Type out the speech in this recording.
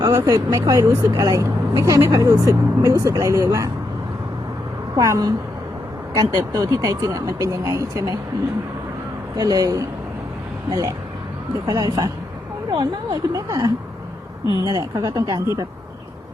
เขาก็เคยไม่ค่อยรู้สึกอะไร ไม่ค่อยรู้สึก ไม่รู้สึกอะไรเลยว่า ความ การเติบโตที่แท้จริงอ่ะมันเป็นยังไงใช่ไหม ก็เลย นั่นแหละ เดี๋ยวค่อยเล่าให้ฟังร้อนมากเลยคุณแม่ค่ะ นั่นแหละเขาก็ต้องการที่แบบ